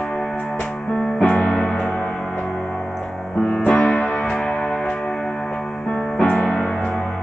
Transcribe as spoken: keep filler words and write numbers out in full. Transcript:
(no speech)